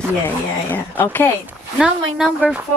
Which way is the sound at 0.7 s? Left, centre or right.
Left.